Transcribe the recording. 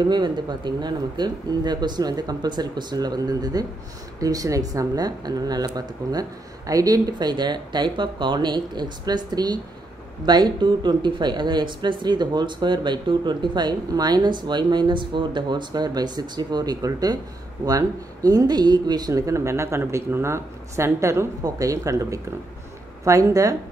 இதுவுமே வந்து பார்த்திங்கன்னா நமக்கு இந்த கொஸ்டின் வந்து கம்பல்சரி கொஸ்டினில் வந்துருந்தது ரிவிஷன் எக்ஸாமில். அதனால் நல்லா பார்த்துக்கோங்க. Identify the type of conic x plus 3 by 225, அதாவது x plus 3 the whole square by 225 minus y minus 4 the whole square by 64 equal to 1. இந்த ஈக்குவேஷனுக்கு நம்ம என்ன கண்டுபிடிக்கணும்னா சென்டரும் ஃபோக்கையும் கண்டுபிடிக்கணும். Find the